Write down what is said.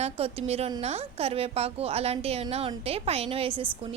కొత్తిమీర ఉన్న కరివేపాకు అలాంటివి ఏమైనా ఉంటే పైన వేసేసుకుని.